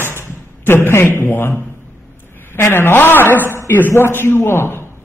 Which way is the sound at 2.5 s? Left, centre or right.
Left.